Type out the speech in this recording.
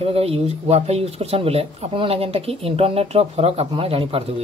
କେବେ କେବେ wifi use କରୁଛନ୍ ବେଲେ ଆପଣମାନେ ଯେନ୍ଟା କି ଇଣ୍ଟରନେଟ୍ର ଫରକ ଆପଣମାନେ ଜାଣିପାରୁଥିବେ।